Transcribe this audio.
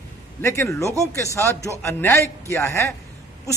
लेकिन लोगों के साथ जो अन्याय किया है।